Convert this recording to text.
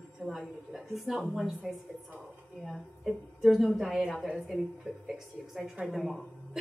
to allow you to do that. Because it's not one size fits all. Yeah. There's no diet out there that's going to quick fix you, because I tried them all.